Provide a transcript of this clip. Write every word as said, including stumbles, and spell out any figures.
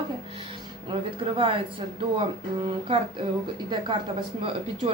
Відкривається до м, карт, е, іде карта восьми, п'ятерки.